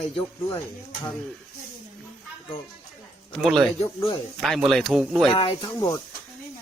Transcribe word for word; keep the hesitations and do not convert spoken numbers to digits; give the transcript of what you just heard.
ายกด้วยทาง หมดเลย นายกด้วย ได้หมดเลยถูกด้วย ได้ทั้งหมด